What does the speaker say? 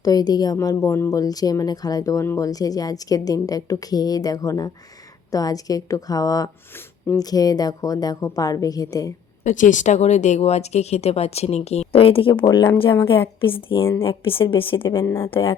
তো এদিকে আমার বোন বলছে, মানে খালাতো বোন বলছে যে আজকের দিনটা একটু খেয়েই দেখো না, তো আজকে একটু খেয়ে দেখো, দেখো পারবে খেতে। তো চেষ্টা করে দেখবো আজকে খেতে পারছি নাকি। তো এদিকে বললাম যে আমাকে এক পিস দিয়েন, এক পিসের বেশি দেবেন না। তো এক